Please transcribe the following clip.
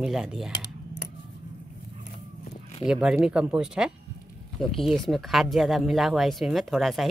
मिला दिया है। ये वर्मी कंपोस्ट है, क्योंकि ये इसमें खाद ज़्यादा मिला हुआ है, इसमें मैं थोड़ा सा ही।